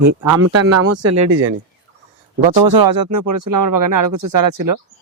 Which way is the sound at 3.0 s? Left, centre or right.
Right.